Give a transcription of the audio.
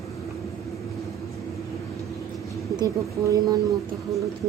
দেব পরিমাণ মতো হলুদ।